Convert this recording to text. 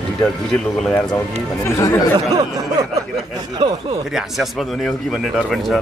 दुईटै लोगो लगाएर जाउँ कि भन्ने पनि सोचिरहेको छु। फेरि हास्यास्पद हुने हो कि भन्ने डर पनि छ।